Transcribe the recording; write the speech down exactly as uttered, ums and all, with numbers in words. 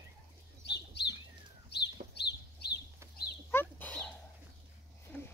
Hop.